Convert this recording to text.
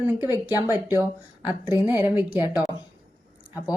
നിങ്ങൾക്ക് വെക്കാൻ പറ്റുമോ അത്രയും നേരം വെക്കുക കേട്ടോ. അപ്പോൾ.